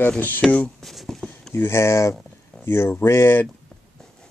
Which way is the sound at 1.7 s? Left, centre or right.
Left.